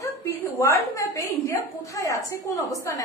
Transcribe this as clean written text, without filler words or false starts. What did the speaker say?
World ম্যাপে India কোথায় আছে, কোন অবস্থানে।